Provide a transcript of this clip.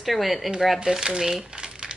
Sister went and grabbed this for me.